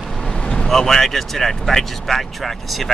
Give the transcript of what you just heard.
Well, what I just did, I just backtracked to see if I